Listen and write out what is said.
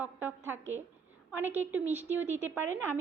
টক টক থাকে। অনেকে একটু মিষ্টিও দিতে পারেন, আমি।